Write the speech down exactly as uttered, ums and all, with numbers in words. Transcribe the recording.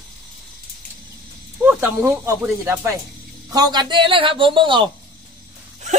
โอ้ตำหุ้งเอาผู้ใดจะดับไฟเข้ากันเด้เลยครับผมบ่เอา